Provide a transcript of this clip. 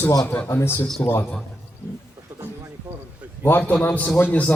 Працювати, а не святкувати. Варто нам сьогодні за.